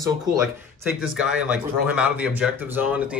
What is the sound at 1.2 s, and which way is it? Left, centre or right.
Speech, centre.